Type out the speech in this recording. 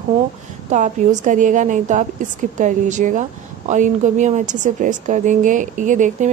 हो तो आप यूज़ करिएगा, नहीं तो आप स्किप कर लीजिएगा। और इनको भी हम अच्छे से प्रेस कर देंगे। ये देखने में।